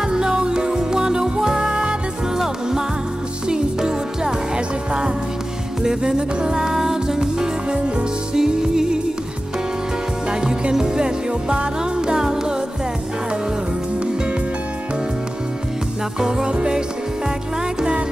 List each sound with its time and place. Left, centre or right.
0.0 s music: centre
10.3 s music: centre
16.2 s music: centre